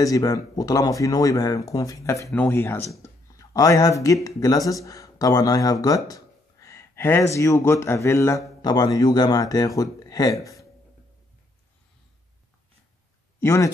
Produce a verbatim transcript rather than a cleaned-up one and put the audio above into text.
يبقى وطالما في no يبقى هيكون في نفي، no he hasn't. I have get glasses، طبعا I have got. Has you got a villa؟ طبعا ال you جمع تاخد have. Unit.